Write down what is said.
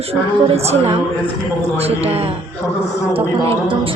Shoot করেছিলাম সেটা তখন একদম।